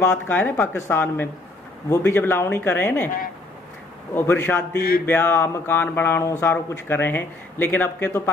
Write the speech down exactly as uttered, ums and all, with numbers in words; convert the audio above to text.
बात का है ना पाकिस्तान में, वो भी जब लावणी करें ना और फिर शादी ब्याह मकान बनानो सारो कुछ करे हैं। लेकिन अब के तो।